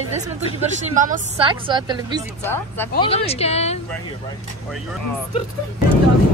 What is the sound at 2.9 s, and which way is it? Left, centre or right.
Speech, centre.